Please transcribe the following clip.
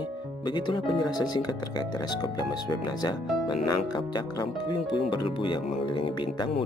Begitulah penjelasan singkat terkait teleskop James Webb NASA menangkap cakram puing-puing berdebu yang mengelilingi bintang.